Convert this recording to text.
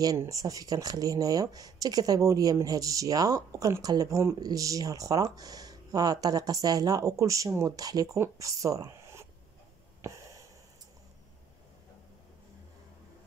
صافي كنخليه هنايا حتى كيطيبوا ليا من هاد الجهة وكنقلبهم للجهة الأخرى. طريقه سهلة وكل شيء موضح لكم في الصورة.